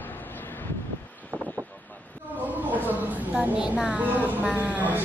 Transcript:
ตอนนี้นางมา